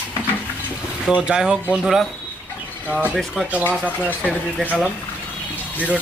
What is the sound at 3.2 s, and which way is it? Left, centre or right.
Speech, centre.